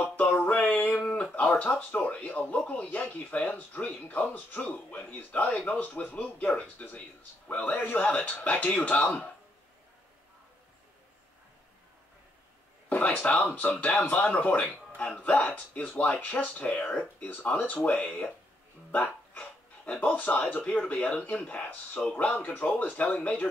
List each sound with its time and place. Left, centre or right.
0.0 s a sound: left
0.4 s music: left
1.0 s a sound: left
1.8 s speech: left
12.9 s speech: left
18.9 s speech: left
22.6 s speech: left